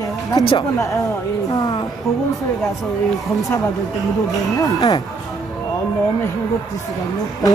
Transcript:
그쵸? 누구나, 보건소에 가서 이 검사 받을 때 물어보면 네. 너무 행복지수가 높다.